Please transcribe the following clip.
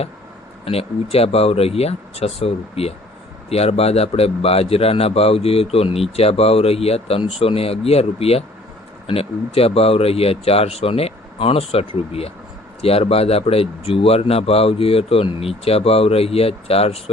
અને ઊંચા ભાવ રહ્યા 600 રૂપિયા. ત્યારબાદ આપણે બાજરાના ભાવ જોઈએ તો નીચા ભાવ રહ્યા 311 રૂપિયા અને ઊંચા ભાવ રહ્યા 468 રૂપિયા. ત્યારબાદ આપણે જુવારના ભાવ જોઈએ તો નીચા ભાવ રહ્યા 400.